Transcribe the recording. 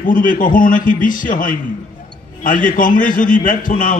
পূর্বে কখনো নাকি বিশ্বে হয়নি। আজকে কংগ্রেস যদি ব্যর্থ না।